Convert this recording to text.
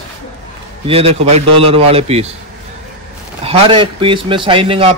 ये देखो भाई डॉलर वाले पीस, हर एक पीस में शाइनिंग आप।